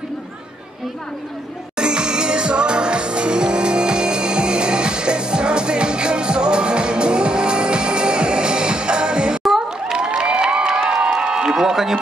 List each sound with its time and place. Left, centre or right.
1.8 s music: right
9.4 s music: centre
9.9 s a sound: right; by 12.0 s centre